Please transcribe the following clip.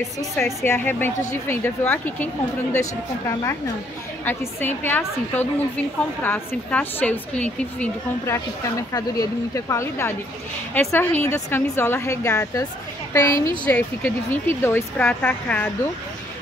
Sucesso e arrebentos de venda, viu? Aqui quem compra não deixa de comprar mais não. Aqui sempre é assim, todo mundo vem comprar, sempre tá cheio, os clientes vindo comprar aqui porque a mercadoria é de muita qualidade. Essas lindas camisolas regatas PMG fica de 22 para atacado.